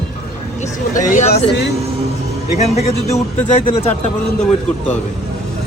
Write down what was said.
এই বাসে এখান থেকে যদি উঠতে যাই তাহলে 4টা পর্যন্ত ওয়েট করতে হবে।